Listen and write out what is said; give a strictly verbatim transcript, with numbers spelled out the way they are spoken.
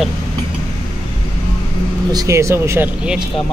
उसके ऐसा हुशार, येच काम.